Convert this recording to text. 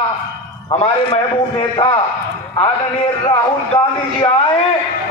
हमारे महबूब नेता आदरणीय राहुल गांधी जी आए।